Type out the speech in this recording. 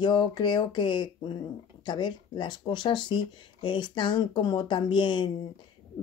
Yo creo que, a ver, las cosas sí están como también.